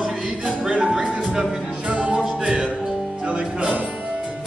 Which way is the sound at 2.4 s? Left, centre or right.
Right.